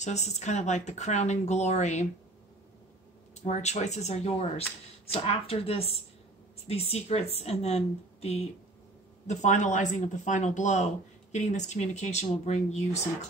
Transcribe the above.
So this is kind of like the crowning glory where choices are yours. So after this, these secrets and then the finalizing of the final blow, getting this communication will bring you some